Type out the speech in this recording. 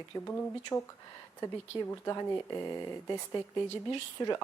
Bunun birçok tabii ki burada hani destekleyici bir sürü.